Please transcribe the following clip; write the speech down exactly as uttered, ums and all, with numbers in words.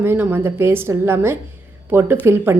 நம்ம அந்த பேஸ்ட் எல்லாமே போட்டு ஃபில் பண்ணி.